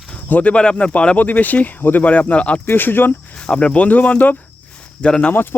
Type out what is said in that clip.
হতে পারে আপনার পাড়া প্রতিবেশী, হতে পারে আপনার আত্মীয় স্বজন, আপনার বন্ধু বান্ধব, যারা নামাজ।